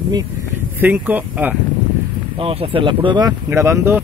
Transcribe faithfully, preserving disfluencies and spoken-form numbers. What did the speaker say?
Redmi cinco A. Vamos a hacer la prueba grabando.